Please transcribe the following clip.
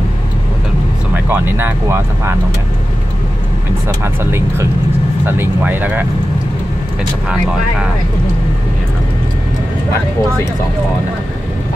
แต่สมัยก่อนนี่น่ากลัวสะพานตรงเนี้ย เป็นสะพานสลิงขึงสลิงไว้แล้วก็ เป็นสะพานลอยข้าม เนี่ยครับ วัดโพธิ์ศรีสองคอนนะครับ